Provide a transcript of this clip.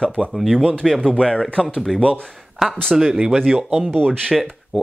Weapon. You want to be able to wear it comfortably. Well, absolutely, whether you're on board ship or